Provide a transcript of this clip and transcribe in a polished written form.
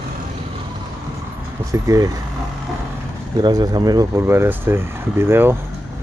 Así que gracias, amigos, por ver este video.